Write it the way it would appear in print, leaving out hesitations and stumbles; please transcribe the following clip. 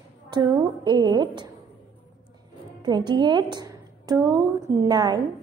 2 8 28, 2 9.